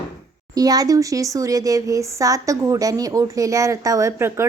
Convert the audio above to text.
या दिवशी सूर्यदेव हे 7 घोड्यांनी ओढलेल्या रथावर प्रकट.